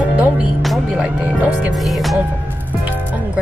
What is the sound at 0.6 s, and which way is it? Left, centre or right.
Speech, centre.